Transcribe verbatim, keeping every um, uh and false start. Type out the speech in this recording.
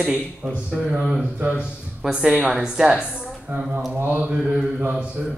Was sitting on his desk. Was sitting on his desk. And uh, Malati Devi Dasi.